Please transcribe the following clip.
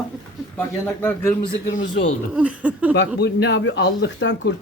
Bak yanaklar kırmızı kırmızı oldu. Bak bu ne yapıyor? Allıktan.